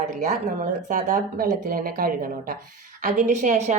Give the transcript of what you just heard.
പാടില്ല, നമ്മൾ സാധാ വെള്ളത്തിൽ തന്നെ കഴുകണം കേട്ടോ. അതിന് ശേഷം.